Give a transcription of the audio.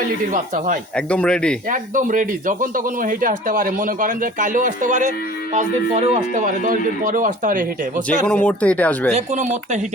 কোয়ালিটির বাচ্চা ভাই, একদম রেডি। একদম রেডি, যখন তখন ও হেঁটে আসতে পারে। মনে করেন যে কালেও আসতে পারে, 5 দিন পরেও আসতে পারে, 10 দিন পরেও আসতে পারে হেঁটে, বুঝতে পারছেন? যে কোনো মুহূর্তে হেঁটে আসবে। যে কোনো মুহূর্তে হেঁটে।